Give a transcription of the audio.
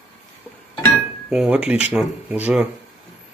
О, отлично, уже.